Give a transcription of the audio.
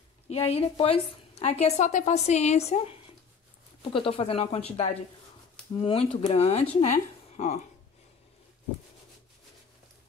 E aí, depois, aqui é só ter paciência, porque eu tô fazendo uma quantidade muito grande, né? Ó.